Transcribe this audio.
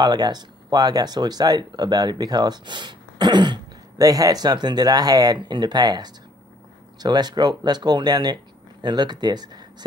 Why I got so excited about it, because they had something that I had in the past. So let's go down there and look at this.